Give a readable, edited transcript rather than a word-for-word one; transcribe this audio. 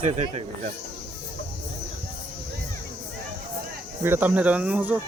Video thumbnail হুজুর।